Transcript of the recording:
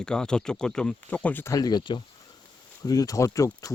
저쪽 거 좀 조금씩 달리겠죠. 그리고 저쪽 두